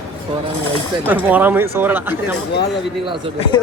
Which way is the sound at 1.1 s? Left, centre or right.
Centre.